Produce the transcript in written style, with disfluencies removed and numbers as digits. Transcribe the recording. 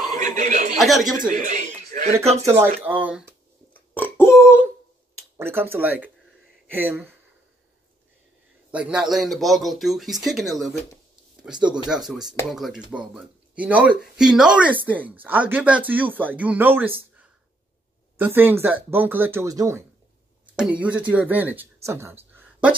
I gotta give it to him. When it comes to like, him, like not letting the ball go through, he's kicking it a little bit, but it still goes out, so it's Bone Collector's ball. But he noticed things. I'll give that to you, Fly. You noticed the things that Bone Collector was doing, and you use it to your advantage sometimes. But